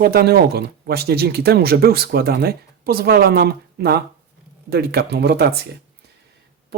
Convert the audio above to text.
Składany ogon, właśnie dzięki temu, że był składany, pozwala nam na delikatną rotację.